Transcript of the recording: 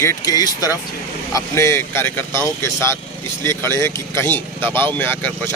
Gate के इस तरफ अपने कार्यकर्ताओं के साथ इसलिए खड़े हैं कि कहीं दबाव में आकर।